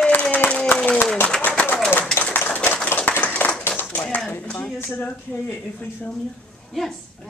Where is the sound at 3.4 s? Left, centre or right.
Left.